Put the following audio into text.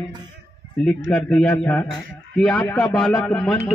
लिख कर दिया था कि आपका बालक मंद।